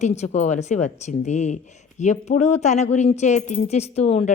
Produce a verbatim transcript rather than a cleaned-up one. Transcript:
చింతించుకోవలసి వచ్చింది. ఎప్పుడూ తన గురించే చింతిస్తూ ఉండ.